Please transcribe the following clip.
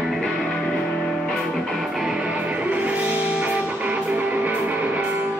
(no speech)